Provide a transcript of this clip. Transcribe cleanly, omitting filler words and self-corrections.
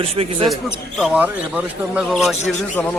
Görüşmek üzere. Facebook da var. Barış Dönmez olarak girdiğiniz zaman.